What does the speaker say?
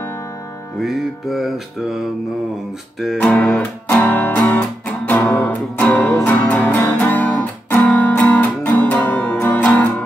We passed along the stair.